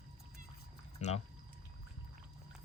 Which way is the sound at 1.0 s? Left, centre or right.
Left.